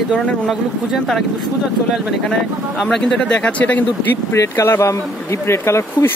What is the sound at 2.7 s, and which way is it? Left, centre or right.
Speech, centre.